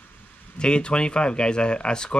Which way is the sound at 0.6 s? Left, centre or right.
Left.